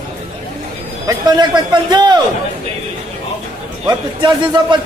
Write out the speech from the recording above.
55 1 55 2 और 8500।